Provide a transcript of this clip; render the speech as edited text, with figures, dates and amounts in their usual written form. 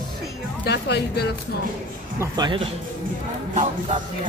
That's why you get a small. Mafai.